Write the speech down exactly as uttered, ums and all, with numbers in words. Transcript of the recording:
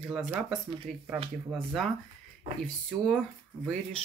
Глаза, посмотреть правде в глаза, и все вы решите.